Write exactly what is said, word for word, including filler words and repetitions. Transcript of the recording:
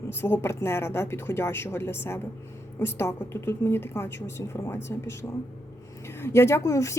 свого партнера, да, підходящого для себе. Ось так от. Тут мені така чогось інформація пішла. Я дякую всім.